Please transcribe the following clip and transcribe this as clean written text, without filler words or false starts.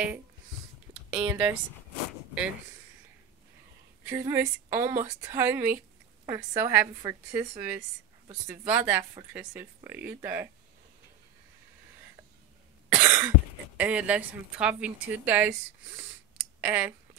And Christmas almost time me. I'm so happy for Christmas. I was about that for Christmas for you there. And there's some topping 2 days. And